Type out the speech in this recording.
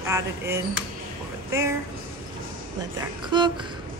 Add it in over there. Let that cook.